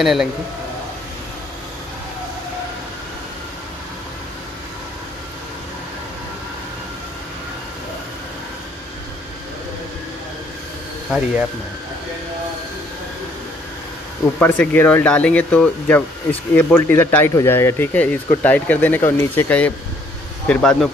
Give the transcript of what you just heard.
नहीं लंकी। हरी ऐप में ऊपर से गियर ऑयल डालेंगे तो जब इस ये बोल्ट इधर टाइट हो जाएगा, ठीक है। इसको टाइट कर देने का और नीचे का ये फिर बाद में।